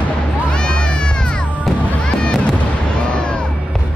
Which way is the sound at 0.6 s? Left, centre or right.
Left.